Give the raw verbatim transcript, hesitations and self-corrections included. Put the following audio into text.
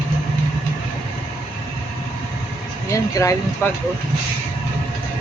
Yan, grabing fog, oh.